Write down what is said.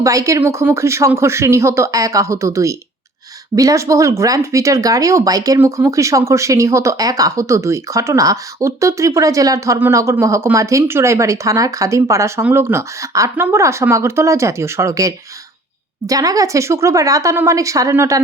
বাইকের মুখোমুখি সংঘর্ষে নিহত এক, আহত দুই। বিলাসবহুল গ্র্যান্ড বিটার গাড়ি ও বাইকের মুখোমুখি সংঘর্ষে নিহত এক, আহত দুই। ঘটনা উত্তর ত্রিপুরা জেলার ধর্মনগর মহকুমাধীন চুরাইবাড়ি থানার খাদিমপাড়া সংলগ্ন ৮ নম্বর আসাম আগরতলা জাতীয় সড়কের। জানা গেছে, শুক্রবার রাত আনুমানিক 9:30।